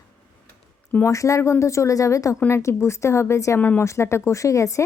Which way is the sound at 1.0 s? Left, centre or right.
Left.